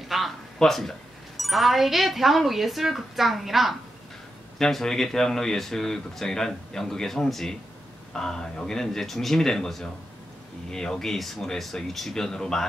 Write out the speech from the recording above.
고맙습니다. 나에게 대학로 예술극장이란? 그냥 저에게 대학로 예술극장이란 연극의 성지. 아, 여기는 이제 중심이 되는 거죠. 이게 여기 있음으로 해서 이 주변으로 많은